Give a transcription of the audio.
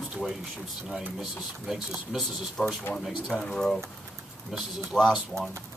The way he shoots tonight, he misses his first one, makes 10 in a row, misses his last one.